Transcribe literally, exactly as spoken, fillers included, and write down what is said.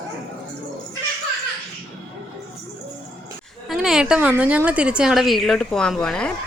അങ്ങനെ ഏട്ടൻ വന്നു. ഞങ്ങൾ തിരിച്ച് ഞങ്ങളുടെ വീട്ടിലോട്ട് പോകാൻ പോവാണേ.